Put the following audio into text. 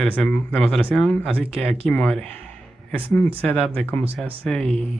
Demostración, así que aquí muere. Es un setup de cómo se hace y.